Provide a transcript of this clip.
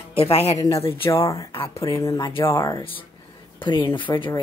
If I had another jar, I put it in my jars, put it in the refrigerator.